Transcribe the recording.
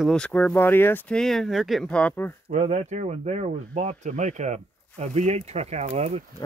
A little square body S10, they're getting popular. Well, that there one there was bought to make a V8 truck out of it.